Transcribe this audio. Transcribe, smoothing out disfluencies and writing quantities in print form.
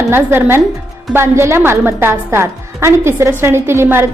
50 दरम्यान बांधलेल्या मालमत्ता असतात आणि तिसऱ्या श्रेणीतील इमारती.